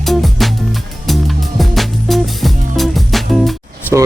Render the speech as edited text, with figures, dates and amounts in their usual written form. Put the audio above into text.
So